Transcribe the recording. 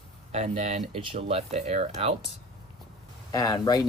And then it should let the air out. And right